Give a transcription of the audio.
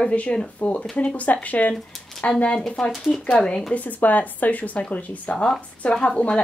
Revision for the clinical section. And then if I keep going, this is where social psychology starts. So I have all my